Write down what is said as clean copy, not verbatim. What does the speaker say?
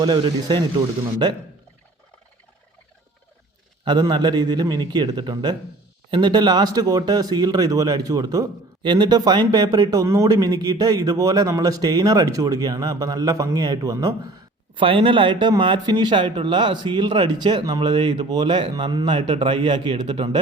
ഒരു ഡിസൈൻ ഇട്ട് കൊടുക്കുന്നുണ്ട്. അത് നല്ല രീതിയിൽ മിനുക്കി എടുത്തിട്ടുണ്ട്. എന്നിട്ട് last coat sealer ഇതുപോലെ അടിച്ചു കൊടുത്തു. എന്നിട്ട് ഫൈൻ പേപ്പർ ഇട്ട് ഒന്നുകൂടി മിനുക്കിയിട്ട് ഇതുപോലെ നമ്മൾ സ്റ്റെയിനർ അടിച്ചു കൊടുക്കുകയാണ്. അപ്പോൾ നല്ല ഭംഗിയായിട്ട് വന്നു. ഫൈനലായിട്ട് മാറ്റ് ഫിനിഷ് ആയിട്ടുള്ള സീലർ അടിച്ച് നമ്മളത് ഇതുപോലെ നന്നായിട്ട് ഡ്രൈ ആക്കി എടുത്തിട്ടുണ്ട്.